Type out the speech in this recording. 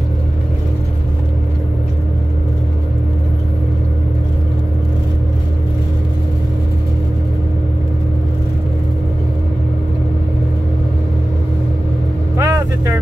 Quase terminando.